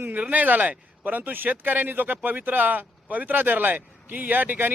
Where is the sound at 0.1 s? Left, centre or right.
Right.